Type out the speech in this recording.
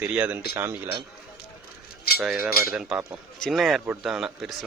தெரியாதுன்ட்டு காமிக்கல. இப்போ எதாவது வருதான்னு பார்ப்போம். சின்ன ஏர்போர்ட் தான், ஆனால் பெருசு.